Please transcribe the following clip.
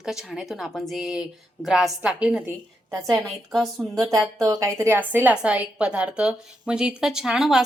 इतका छान येतो ना, आपण जे ग्रास टाकली ना ती, त्याचा आहे ना इतका सुंदर त्यात काहीतरी असेल असा एक पदार्थ, म्हणजे इतका छान वास.